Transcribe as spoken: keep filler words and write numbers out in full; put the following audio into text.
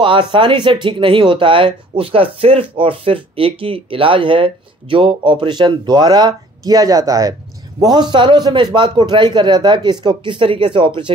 आसानी से ठीक नहीं होता है। उसका सिर्फ और सिर्फ एक ही इलाज है जो ऑपरेशन द्वारा किया जाता है। बहुत सालों से मैं इस बात को ट्राई कर रहा था कि इसको किस तरीके से ऑपरेशन।